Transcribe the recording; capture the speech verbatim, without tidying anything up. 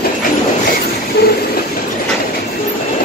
(no speech)